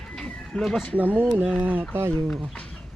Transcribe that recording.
Labas na muna tayo.